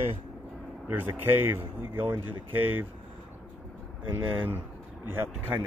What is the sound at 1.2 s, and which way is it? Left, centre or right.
Speech, right.